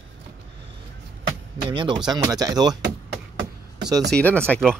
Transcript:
Anh em nhé, đổ xăng mà là chạy thôi. Sơn xi rất là sạch rồi.